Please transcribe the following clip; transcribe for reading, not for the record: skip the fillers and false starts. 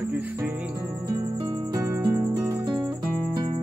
Gising.